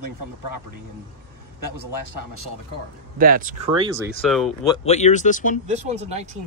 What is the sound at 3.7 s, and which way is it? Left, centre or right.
Speech, centre.